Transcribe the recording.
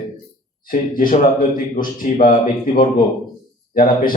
সেই যেসব রাজনৈতিক গোষ্ঠী বা ব্যক্তিবর্গ যারা পেশা।